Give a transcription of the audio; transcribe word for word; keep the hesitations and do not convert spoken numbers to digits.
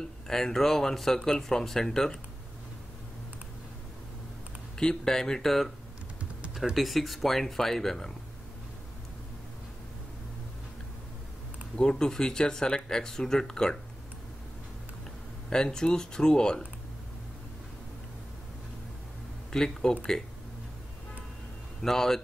and draw one circle from center. Keep diameter thirty-six point five millimeters. Go to feature, select extruded cut and choose through all. Click OK. Now a